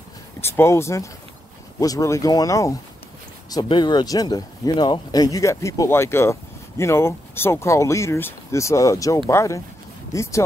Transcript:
Exposing what's really going on. It's a bigger agenda, you know. And you got people like, you know, so-called leaders, this Joe Biden, he's telling